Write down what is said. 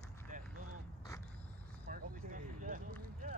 That little sparkly stuff in the middle. Yeah.